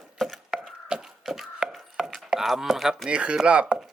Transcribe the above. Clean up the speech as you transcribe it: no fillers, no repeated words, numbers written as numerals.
ตำครับ นี่คือรอบ